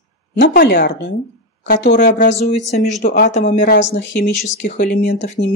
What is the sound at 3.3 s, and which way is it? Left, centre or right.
Speech, left.